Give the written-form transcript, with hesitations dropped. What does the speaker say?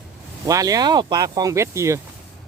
ว่าแล้วปลาคลองเบ็ดดี